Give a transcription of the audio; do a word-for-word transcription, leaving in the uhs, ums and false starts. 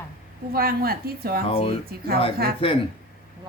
ผู้ว่างวดที่สอง เขา สิสิ ร้อย เข้าคัก เปอร์เซ็นต์